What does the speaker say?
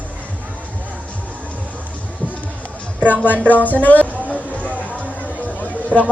รางวัลรองชนะเลิศ